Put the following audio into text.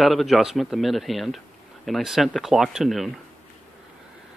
Out of adjustment, the minute hand, and I sent the clock to noon.